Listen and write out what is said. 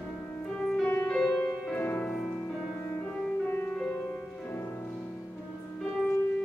(no speech)